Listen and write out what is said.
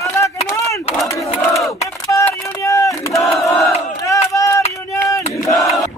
काला कानून वापस लो। टिप्पर यूनियन जिंदाबाद। ड्राइवर यूनियन जिंदाबाद।